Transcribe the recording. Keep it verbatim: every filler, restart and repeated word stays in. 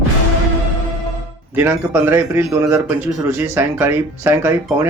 दिनांक पंधरा एप्रिल दोन हजार पंचवीस रोजी सायंकाळी सायंकाळी पावणे.